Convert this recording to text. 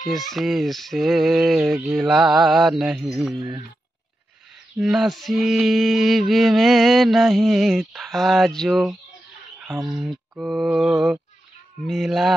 किसी से गिला नहीं, नसीब में नहीं था जो हमको मिला।